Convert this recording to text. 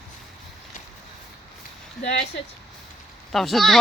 10. Та вже два.